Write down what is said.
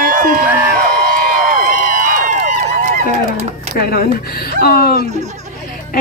Right on, right on.